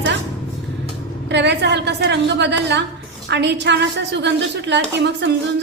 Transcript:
रव्याचा हलकासा रंग बदलला आणि छान असा सुगंध सुटला की मग समजून.